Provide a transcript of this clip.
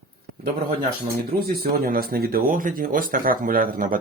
Доброго дня, шановні друзі! Сьогодні у нас на відеоогляді ось така акумуляторна